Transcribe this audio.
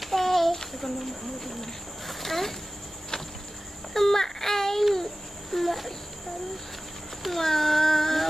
Mẹ anh. Mẹ.